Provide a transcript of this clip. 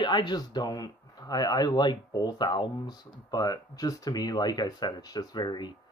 I just don't, I like both albums, but just to me, like I said, it's just very